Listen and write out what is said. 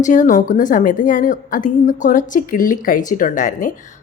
ചെയ്ത് നോക്കുന്ന സമയത്ത് ഞാൻ അതിൽ നിന്ന് കുറച്ച് കിള്ളി കഴിച്ചിട്ടുണ്ടായിരുന്നേ.